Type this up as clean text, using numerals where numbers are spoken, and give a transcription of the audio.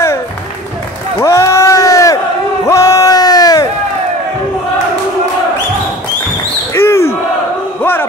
Oi! Oi! Bora!